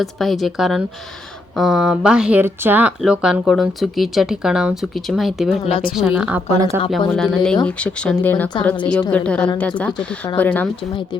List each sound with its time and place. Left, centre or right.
0.0 s speech: centre
5.6 s a woman's voice: centre
5.9 s speech: centre
8.9 s speech: centre
10.8 s speech: centre